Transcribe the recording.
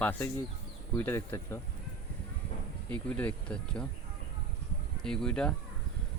পাশে যে কুড়িটা দেখতে পাচ্ছ, এই কুড়িটা দেখতে পাচ্ছ, এই কুড়িটা।